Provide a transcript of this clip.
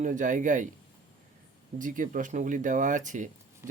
জায়গায় জিকে প্রশ্নগুলি দেওয়া আছে।